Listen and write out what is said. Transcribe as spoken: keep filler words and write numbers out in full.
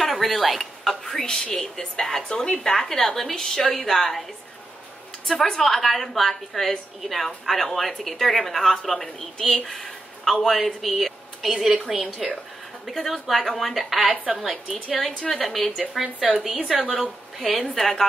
To really like appreciate this bag. So let me back it up. Let me show you guys. So first of all, I got it in black because, you know, I don't want it to get dirty. I'm in the hospital, I'm in an E D. I wanted it to be easy to clean too. Because it was black, I wanted to add some like detailing to it that made it different. So these are little pins that I got.